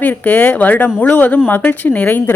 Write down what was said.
வருடம் முழுவதும் மகிழ்ச்சி நிறைந்திருக்கும்.